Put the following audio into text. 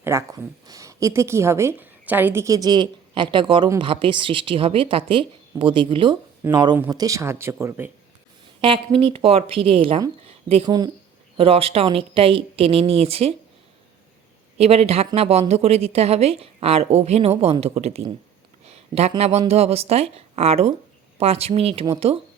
রাখুন। এতে কি হবে, চারিদিকে যে একটা গরম ভাপের সৃষ্টি হবে, তাতে বোঁদেগুলো নরম হতে সাহায্য করবে। 1 মিনিট পর ফিরে এলাম। দেখুন রসটা অনেকটাই টেনে নিয়েছে। এবারে ঢাকনা বন্ধ করে দিতে হবে আর ওভেনও বন্ধ করে দিন। ঢাকনা বন্ধ অবস্থায় আরও 5 মিনিট মতো।